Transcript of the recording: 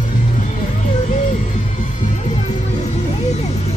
You're the only one in New Haven.